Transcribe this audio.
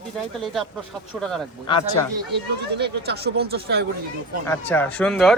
নাই তাহলে এটা আপনার 700 টাকা রাখবো। আচ্ছা। এগুলো যদি না, এগুলো 450 টাকা করে দিয়ে দেবো। আচ্ছা, সুন্দর।